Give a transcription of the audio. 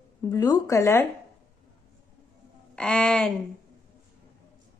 Blue color. N.